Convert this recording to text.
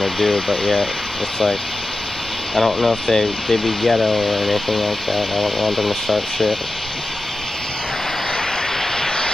To do, but yeah, it's like, I don't know if they be ghetto or anything like that. I don't want them to start shit.